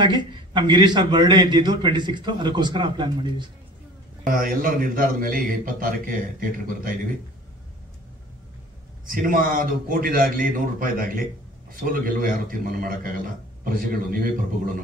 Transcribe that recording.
ಆಗಿ ನಮ್ Girish sir birthday ಇದ್ದಿದ್ದು 26th, ಅದಕ್ಕೋಸ್ಕರ ಪ್ಲಾನ್ ಮಾಡಿದ್ವಿ ಸರ್. ಎಲ್ಲರ ನಿರ್ಧಾರದ ಮೇಲೆ ಈಗ 26ಕ್ಕೆ ಥಿಯೇಟರ್ ಬರ್ತಾ ಇದೀವಿ. ಸಿನಿಮಾ ಅದು ಕೋಟಿದಾಗ್ಲಿ 100 ರೂಪಾಯಿದಾಗ್ಲಿ ಸೋಲು ಗೆಲುವು ಯಾರು ತೀರ್ಮಾನ ಮಾಡೋಕ್ಕಾಗಲ್ಲ. ಪ್ರಜೆಗಳು ನೀವೇ ಪ್ರಭುಗಳು.